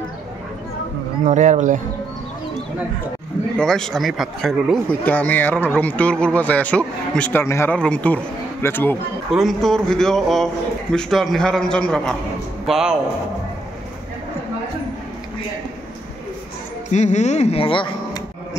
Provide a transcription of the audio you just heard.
নৰে আৰু বোলে। তো গাইছ, আমি ভাত খাই ল'লোঁ। এতিয়া আমি আৰু ৰুম টুৰ কৰিব যাই আছোঁ, mister নিহাৰৰ room tour. Let's go. Room tour video of Mister Niharanjan Rabha. Wow, মজা।